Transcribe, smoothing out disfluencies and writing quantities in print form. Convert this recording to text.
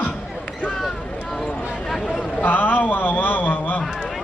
Ah, waaw.